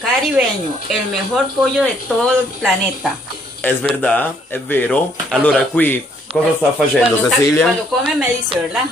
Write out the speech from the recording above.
Caribeño, el mejor pollo de todo el planeta. Es verdad, è vero. Allora qui cosa sta facendo Cecilia? Quando come me dice, ¿verdad?